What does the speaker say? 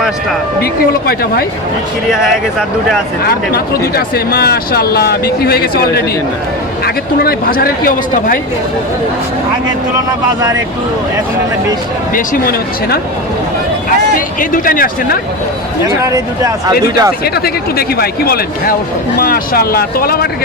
পাঁচটা। বিক্রি হলো কয়টা ভাই? বিক্রি হয়ে গেছে আর দুটো আছে। আর মাত্র দুইটা আছে। মাশাআল্লাহ, বিক্রি হয়ে গেছে অলরেডি। আগের তুলনায় বাজারের কি অবস্থা ভাই? আগের তুলনা বাজার একটু এখন না বেশি। বেশি মনে হচ্ছে না? আজকে এই দুইটা নিয়ে আসছেন না? এখন আর এই দুটো আছে। এই দুইটা আছে। এটা থেকে একটু দেখি ভাই, কি বলেন? হ্যাঁ, মাশাআল্লাহ, তলা মাটির।